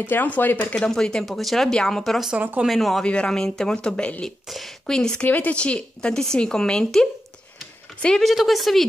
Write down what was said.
Tiriamo fuori perché da un po' di tempo che ce l'abbiamo, però sono come nuovi, veramente molto belli. Quindi scriveteci tantissimi commenti. Se vi è piaciuto questo video